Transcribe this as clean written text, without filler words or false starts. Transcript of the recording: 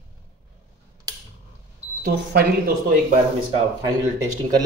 तो फाइनली दोस्तों एक बार हम इसका फाइनल टेस्टिंग कर।